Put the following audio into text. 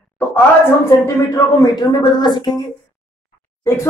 तो आज हम सेंटीमीटर को मीटर में बदलना सीखेंगे।